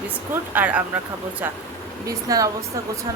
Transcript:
Biscuit, আর আমরা খাবো চা। বিছনার অবস্থা গোছানো।